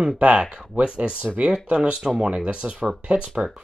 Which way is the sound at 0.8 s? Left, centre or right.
Right.